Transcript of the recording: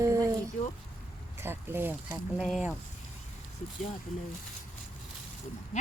มาอีกอยู่ คักแล้วคักแล้ว สุดยอดไปเลย